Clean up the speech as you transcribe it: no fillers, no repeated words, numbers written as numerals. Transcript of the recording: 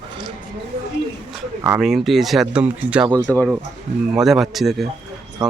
আমি কিন্তু এসে একদম যা বলতে পারো মজা পাচ্ছি দেখে।